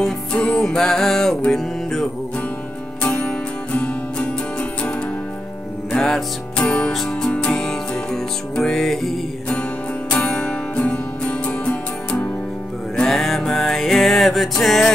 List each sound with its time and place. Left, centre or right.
0.3 s music: centre
3.0 s music: left
5.9 s music: centre
6.6 s music: left
6.9 s music: centre
10.1 s music: centre